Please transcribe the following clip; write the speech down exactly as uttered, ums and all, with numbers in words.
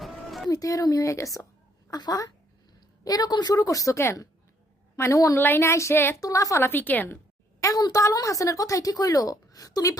তুমি তো এরমই হয়ে গেছো আফা, এরকম শুরু করছো কেন? মানে অনলাইনে আইসে এত লাফালাফি কেন? এখন তো আলম হাসানের কথাই ঠিক হইলো। তুমি।